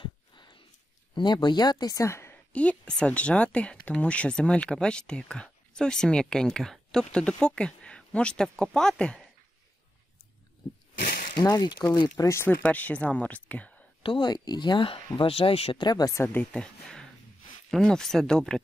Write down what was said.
Не боятися і саджати, тому що земелька, бачите, яка зовсім м'якенька. Тобто, допоки можете вкопати, навіть коли пройшли перші заморозки, то я вважаю, що треба садити. Воно все добре.